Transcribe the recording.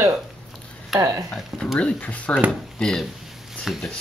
I really prefer the bib to the